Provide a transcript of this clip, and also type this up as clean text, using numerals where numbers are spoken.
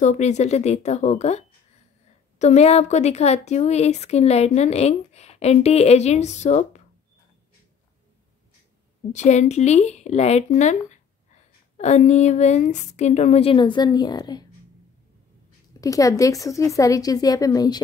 Soap result देता होगा। तो मैं आपको दिखाती हूँ ये skin lightener and anti ageing soap gently lightener uneven skin tone, मुझे नज़र नहीं आ रहा है। ठीक है, आप देख सकते हो सारी चीज़ें यहाँ पे मेंशन।